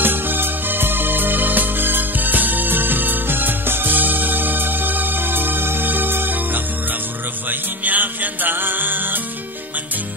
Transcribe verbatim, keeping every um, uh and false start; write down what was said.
Ravoravo vahiny avy andafy.